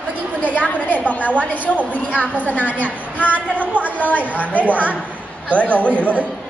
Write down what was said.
เมื่อกี้คุณยาย่าคุณณเดชน์บอกแล้วว่าในช่วงของ VTR โฆษณาเนี่ยทานกันทั้งวันเลย ทานทั้งวัน นะคะ ตอนแรกเราก็เห็นว่าเฮ้ย